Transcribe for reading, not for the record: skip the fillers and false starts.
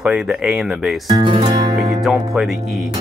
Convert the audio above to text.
Play the A in the bass, but you don't play the E.